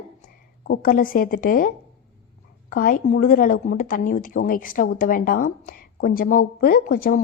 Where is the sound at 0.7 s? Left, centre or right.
Left.